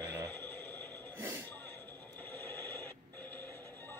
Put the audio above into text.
You know.